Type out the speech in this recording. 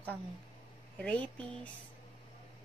Kang rapist.